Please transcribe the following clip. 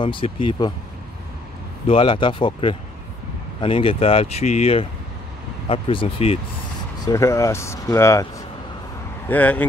Him see people do a lot of fuckery and him get all 3 year a prison fi it. So rassclaat. Yeah, him